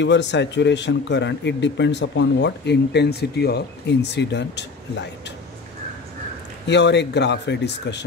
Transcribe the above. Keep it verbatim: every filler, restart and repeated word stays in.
Reverse saturation current, it depends upon what? Intensity of incident light. ये और एक graph है डिस्कशन।